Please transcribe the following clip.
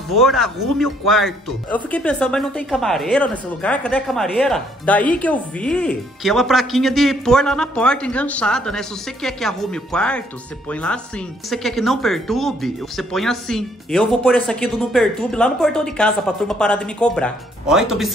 Favor, arrume o quarto. Eu fiquei pensando, mas não tem camareira nesse lugar? Cadê a camareira? Daí que eu vi que é uma plaquinha de pôr lá na porta, enganchada, né? Se você quer que arrume o quarto, você põe lá assim. Se você quer que não perturbe, você põe assim. Eu vou pôr esse aqui do não perturbe lá no portão de casa, pra turma parar de me cobrar. Olha, tô me